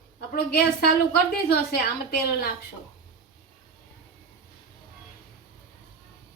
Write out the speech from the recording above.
આપણો ગેસ ચાલુ કરી દીધો છે, આમાં તેલ નાખશું.